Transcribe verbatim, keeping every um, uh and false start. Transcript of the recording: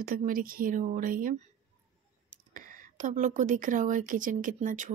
तक मेरी खीर हो रही है। तो आप लोग को दिख रहा होगा किचन कितना छोटा।